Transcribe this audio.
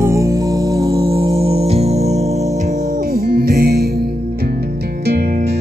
Morning.